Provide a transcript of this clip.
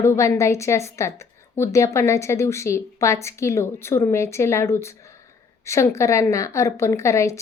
बांधायचे असतात. उद्यापनाच्या दिवशी 5 किलो चुरम्याचे लाडूच शंकरांना अर्पण करायचे.